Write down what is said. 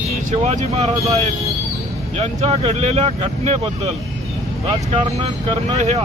शिवाजी महाराज आहेत, यांच्या घडलेल्या घटनेबद्दल राजकारण करणं हे.